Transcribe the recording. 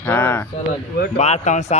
हाँ, बात।